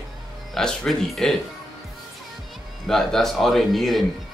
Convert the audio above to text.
That's really it. That's all they need. And